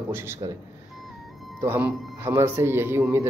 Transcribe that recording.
कोशिश करे। तो हम हमर से यही उम्मीद।